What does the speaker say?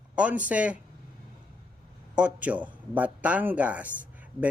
11-8. Batangas,